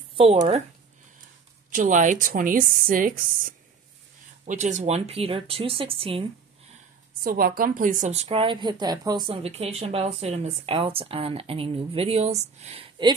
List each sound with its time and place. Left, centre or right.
0.2 s a woman's voice: right
1.7 s a woman's voice: right
4.5 s a woman's voice: right
7.2 s a woman's voice: right